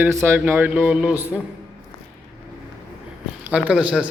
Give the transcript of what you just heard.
Yeni sahibine hayırlı uğurlu olsun. Arkadaşlar.